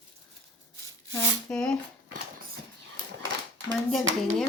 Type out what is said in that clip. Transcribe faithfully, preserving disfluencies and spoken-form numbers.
Okay. Manjal.